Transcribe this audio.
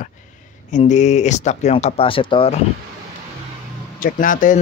Hindi stock yung capacitor. Check natin.